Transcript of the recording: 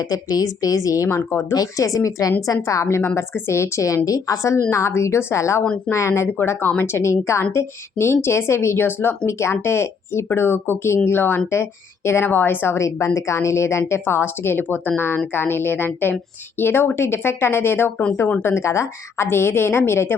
అయితే please please ఏమనుకోవద్దు. Like చేసి మీ friends and family మెంబర్స్కి షేర్ చేయండి. అసలు నా వీడియోస్ ఎలా ఉంటున్నాయి అనేది కూడా కామెంట్ చేయండి. ఇంకా అంటే నేను చేసే వీడియోస్లో మీకు అంటే ఇప్పుడు కుకింగ్లో అంటే ఏదైనా వాయిస్ ఓవర్ ఇబ్బంది కానీ, లేదంటే ఫాస్ట్గా వెళ్ళిపోతున్నాను కానీ, లేదంటే ఏదో ఒకటి డిఫెక్ట్ అనేది ఏదో ఒకటి ఉంటూ ఉంటుంది కదా, అది ఏదైనా మీరైతే.